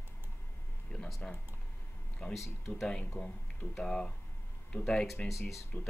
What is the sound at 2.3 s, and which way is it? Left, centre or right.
Speech, centre.